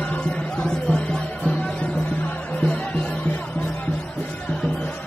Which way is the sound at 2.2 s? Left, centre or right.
Left.